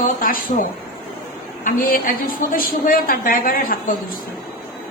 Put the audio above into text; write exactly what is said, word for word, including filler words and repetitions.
তার সহ আমি একজন সদস্য হয়ে তার ড্রাইভারের হাত পা ধরছি।